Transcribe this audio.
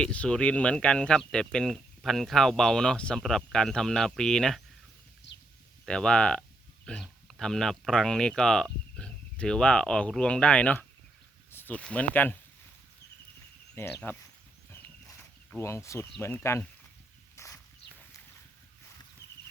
สุรินทร์เหมือนกันครับ แต่เป็นพันธุ์ข้าวเบาเนาะสำหรับการทำนาปีนะ แต่ว่า ทำนาปรังนี่ก็ ถือว่าออกรวงได้เนาะ สุดเหมือนกัน เนี่ยครับ รวงสุดเหมือนกัน